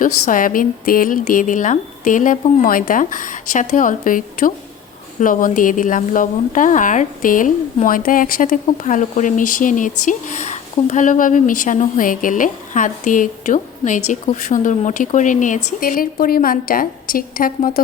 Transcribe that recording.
Soybean তেল দিয়ে দিলাম। তেল এবং ময়দা সাথে অল্প একটু লবণ দিয়ে দিলাম। লবণটা আর তেল ময়দা একসাথে খুব ভালো করে মিশিয়ে নিয়েছি। খুব ভালোভাবে মিশানো হয়ে গেলে হাত দিয়ে একটু এই যে খুব সুন্দর মুঠি করে নিয়েছি। তেলের পরিমাণটা ঠিকঠাক মতো।